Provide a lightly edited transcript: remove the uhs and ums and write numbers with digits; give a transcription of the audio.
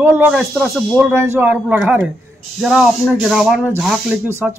जो लोग इस तरह से बोल रहे हैं, जो आरोप लगा रहे हैं, जरा अपने गिरावान में झांक ले कि सच।